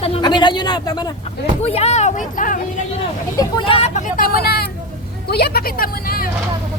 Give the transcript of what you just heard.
Kabilan nyo na, tama na. Kuya, wait lang. Hindi kuya, pakita mo na. Kuya, pakita mo na.